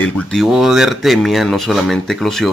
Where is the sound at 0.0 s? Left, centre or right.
Centre.